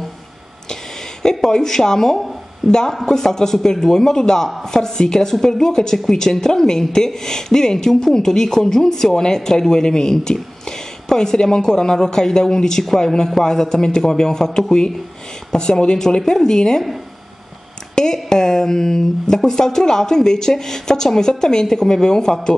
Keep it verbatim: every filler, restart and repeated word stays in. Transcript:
E poi usciamo da quest'altra super duo in modo da far sì che la super duo che c'è qui centralmente diventi un punto di congiunzione tra i due elementi. Poi inseriamo ancora una rocaille da undici qua e una qua, esattamente come abbiamo fatto qui, passiamo dentro le perline e ehm, da quest'altro lato invece facciamo esattamente come abbiamo fatto.